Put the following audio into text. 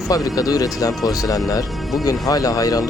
Fabrikada üretilen porselenler bugün hala hayranlık.